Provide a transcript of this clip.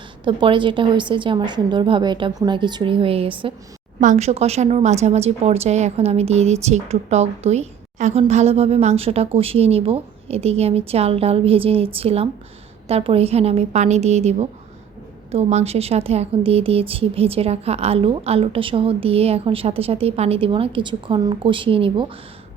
তো পরে যেটা হয়েছে যে আমার সুন্দরভাবে এটা ভুনা খিচুড়ি হয়ে গেছে। মাংস কষানোর মাঝামাঝি পর্যায়ে এখন আমি দিয়ে দিচ্ছি একটু টক দই। এখন ভালোভাবে মাংসটা কষিয়ে নিব। এদিকে আমি চাল ডাল ভেজে নিচ্ছিলাম, তারপর এখানে আমি পানি দিয়ে দিব। তো মাংসের সাথে এখন দিয়ে দিয়েছি ভেজে রাখা আলু। আলুটা সহ দিয়ে এখন সাথে সাথেই পানি দিব না, কিছুক্ষণ কষিয়ে নিব।